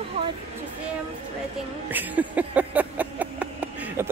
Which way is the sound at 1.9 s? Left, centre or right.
Centre.